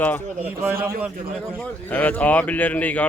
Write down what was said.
İyi bayramlar cümleten. Evet, abilerini.